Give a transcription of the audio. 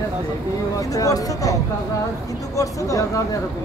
কিন্তু করছো তো, কিন্তু করছো তো।